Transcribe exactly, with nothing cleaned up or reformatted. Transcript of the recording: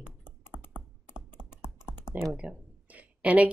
There we go. And again,